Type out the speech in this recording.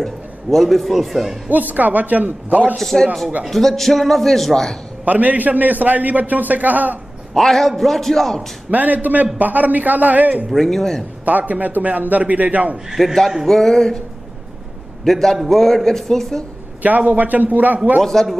Will be fulfilled. उसका वचन अवश्य पूरा God said होगा। to the children of Israel, परमेश्वर ने इस्राएली बच्चों से कहा, I have brought you out मैंने तुम्हें बाहर निकाला है to bring you in. ताकि मैं तुम्हें अंदर भी ले जाऊं। Did that word get fulfilled? क्या वो वचन पूरा हुआ? Was that